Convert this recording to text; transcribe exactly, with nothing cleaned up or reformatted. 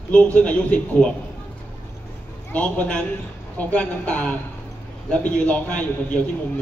ลูกซึ่งอายุสิบขวบ น้องคนนั้นเขากลั้นน้ำตา แล้วไปยืนร้องไห้อยู่คนเดียวที่มุม